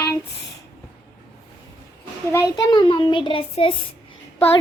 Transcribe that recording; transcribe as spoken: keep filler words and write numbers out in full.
ఇవైతే మా mummy dresses.